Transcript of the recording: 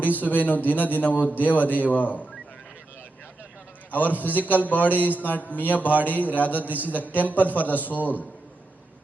ನುಡಿಸುವೆನು ದಿನ ದಿನವೂ ದೇವದೇವ. Our physical body is not mere body, rather this is a temple for the soul.